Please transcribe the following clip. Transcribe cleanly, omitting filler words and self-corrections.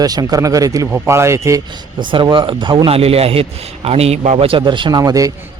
शंकरनगर येथील भोपाळा येथे सर्व धावून आलेले आहेत आणि बाबाच्या दर्शनामध्ये.